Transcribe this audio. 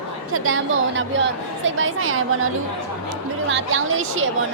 ဖြတ်တန်းပုံနောက်ပြီးတော့စိတ်ပိုင်းဆိုင်ရာပေါ့နော်လူလူတွေမှာပြောင်းလဲရှိရပေါ့။